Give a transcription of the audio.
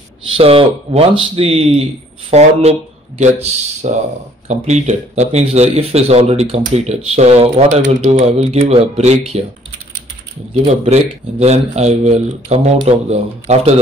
So once the for loop gets completed, that means the if is already completed. So what I will do, I will give a break here. I'll give a break, and then I will come out of the, after the